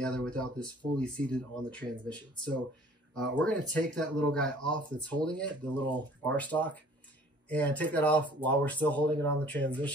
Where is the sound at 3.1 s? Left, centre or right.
Centre.